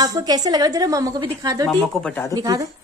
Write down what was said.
आपको कैसे लग रहा है? जरा मामा को भी दिखा दो। मामा को बता दो, दिखा दो।